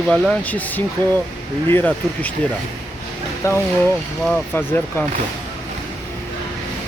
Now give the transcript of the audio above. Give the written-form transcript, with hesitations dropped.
Equivalente 5 lira, Turkish lira. Então vou fazer câmbio.